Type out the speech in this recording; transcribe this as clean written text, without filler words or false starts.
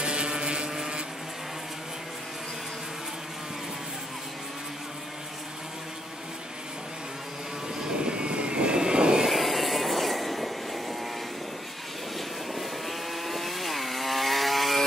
(no speech)